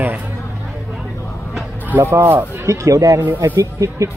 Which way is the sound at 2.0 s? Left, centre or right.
Right.